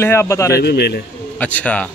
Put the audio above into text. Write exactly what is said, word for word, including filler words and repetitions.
है आप बता रहे हैं? ये भी मेल है। अच्छा।